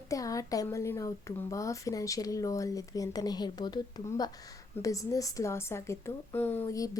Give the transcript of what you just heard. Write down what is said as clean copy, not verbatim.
ಮತ್ತು ಆ ಟೈಮಲ್ಲಿ ನಾವು ತುಂಬ ಫಿನಾನ್ಷಿಯಲಿ ಲೋ ಅಲ್ಲಿದ್ವಿ ಅಂತಲೇ ಹೇಳ್ಬೋದು. ತುಂಬ ಬಿಸ್ನೆಸ್ ಲಾಸ್ ಆಗಿತ್ತು. ಈ.